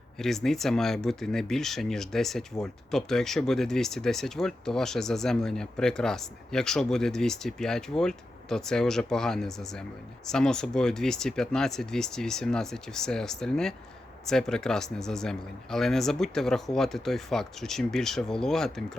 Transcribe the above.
Різниця має бути не більше, ніж 10 вольт. Тобто, якщо буде 210 вольт, то ваше заземлення прекрасне. Якщо буде 205 вольт, то це вже погане заземлення. Само собою, 215, 218 і все остальне — це прекрасне заземлення. Але не забудьте врахувати той факт, що чим більше волога, тим